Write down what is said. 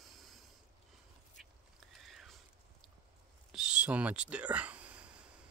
So much there.